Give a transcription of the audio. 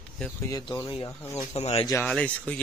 देखो ये दोनों यहाँ कौन सा हमारा जाल है, इसको।